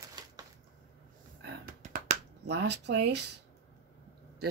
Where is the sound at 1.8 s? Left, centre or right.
Right.